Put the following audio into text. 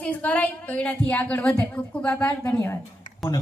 કરાય તો એનાથી આગળ વધે. ખૂબ ખૂબ આભાર, ધન્યવાદ.